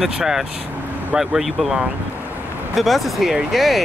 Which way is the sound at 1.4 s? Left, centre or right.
Right.